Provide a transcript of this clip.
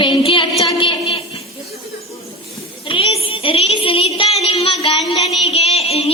ಬೆಂಕಿ ಹಚ್ಚೋಕೆ. ರೀ ಸುನೀತಾ, ನಿಮ್ಮ ಗಂಡನಿಗೆ.